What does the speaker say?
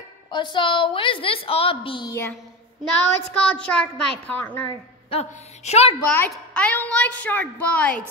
So what is this obby? No, it's called Shark Bite, partner. Oh, Shark Bite? I don't like Shark Bite.